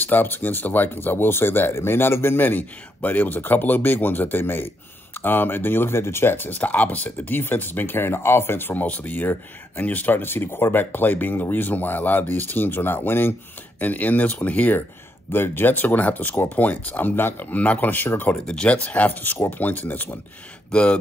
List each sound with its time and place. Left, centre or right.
0.0 s speech: left
18.5 s speech: centre